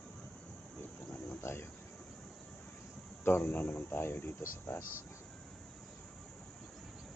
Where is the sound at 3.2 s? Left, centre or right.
Left.